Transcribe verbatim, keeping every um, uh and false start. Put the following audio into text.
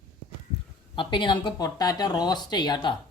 അപ്പം ഇനി നമുക്ക് പൊട്ടാറ്റോ റോസ്റ്റ് ചെയ്യാം കേട്ടോ.